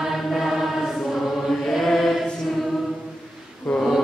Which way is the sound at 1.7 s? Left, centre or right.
Centre.